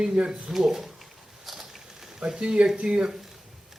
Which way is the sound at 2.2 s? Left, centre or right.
Centre.